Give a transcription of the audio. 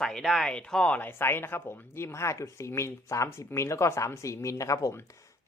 ส่ได้ท่อหลายไซส์นะครับผม25.4 มิล 30 มิล แล้วก็ 34 มิลนะครับผม